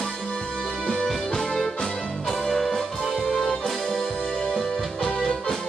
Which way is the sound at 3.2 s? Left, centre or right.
Centre.